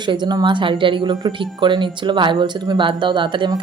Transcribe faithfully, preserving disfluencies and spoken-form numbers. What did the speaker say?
সেই জন্য মা শাড়ি টাড়িগুলো একটু ঠিক করে নিচ্ছিলো। ভাই বলছে তুমি বাদ দাও, তাড়াতাড়ি আমাকে।